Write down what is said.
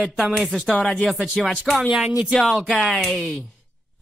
Эта мысль, что родился чувачком, я не тёлкой.